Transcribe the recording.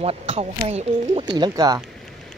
วัดเข้าให้ โอ้ ตีลังกา